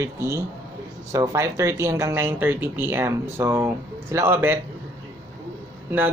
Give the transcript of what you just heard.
So, 5:30 hanggang 9:30 p.m. So, sila Obet,